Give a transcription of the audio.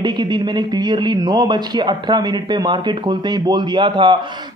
के दिन मैंने क्लियरली 9:18 पे मार्केट खोलते ही बोल दिया था।